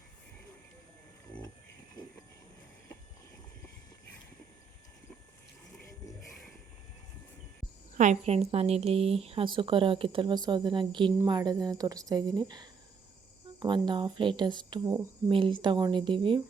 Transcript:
Hi friends, ನಾನಿಲ್ಲಿ ಹಸು ಕರು ಹಾಕಿತ್ತಲ್ವ, ಸೊ ಅದನ್ನು ಗಿಣ್ಣು ಮಾಡೋದನ್ನು ತೋರಿಸ್ತಾ ಇದ್ದೀನಿ. ಒಂದು ಹಾಫ್ ಲೀಟರ್ಷ್ಟು ಮಿಲ್ಕ್ ತೊಗೊಂಡಿದ್ದೀವಿ.